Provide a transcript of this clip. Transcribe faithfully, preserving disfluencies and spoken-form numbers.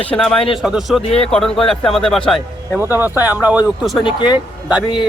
সেনাবাহিনীর সদস্য দিয়ে কর্ডন করে রাখছে আমাদের বাসায়। এমতো অবস্থায় আমরা ওই উক্ত সৈনিককে দাবি।